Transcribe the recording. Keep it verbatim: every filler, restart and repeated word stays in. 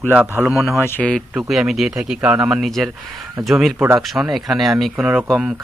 ভালো মনে হয় সেইটুকুই আমি দিয়ে থাকি, কারণ আমার নিজের জমির প্রোডাকশন, এখানে আমি কোনো রকম।